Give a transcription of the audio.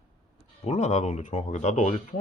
몰라, 나도 근데 정확하게. 나도 어제 통화.